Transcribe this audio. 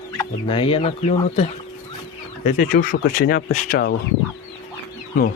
Одне є наклюнуте. Я чув, що каченя пищало. Ну,